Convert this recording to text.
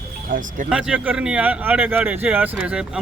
ખાસ કેટલા? 5 એકરની આડે ગાળે છે આશરે સાહેબ.